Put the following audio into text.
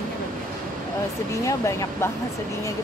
Sedihnya banyak banget sedihnya gitu.